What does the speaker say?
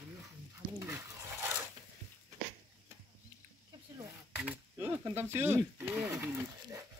खेबसेल'। खोन्थामसो।